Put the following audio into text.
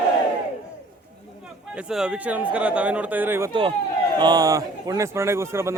S ವೀಕ್ಷಕ ನಮಸ್ಕಾರ. ತಾವೇ ನೋಡ್ತಾ ಇದ್ರೆ ಇವತ್ತು ಪುಣ್ಯ ಸ್ಮರಣೆಗೋಸ್ಕರ ಬಂದ.